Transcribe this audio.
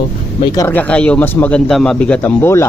May karga kayo, mas maganda mabigat ang bola.